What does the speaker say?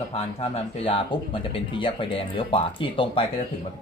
สะพานข้ามแม่น้ำเจ้าพระยาปุ๊บมันจะเป็นที่แยกไฟแดงเลี้ยวขวาขี่ตรงไปก็จะถึงวัด